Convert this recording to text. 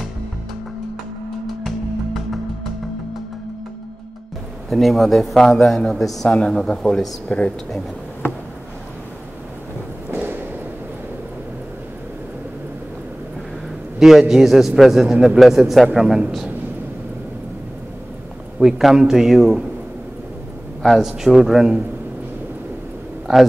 In the name of the Father, and of the Son, and of the Holy Spirit. Amen. Dear Jesus, present in the Blessed Sacrament, we come to you as children, as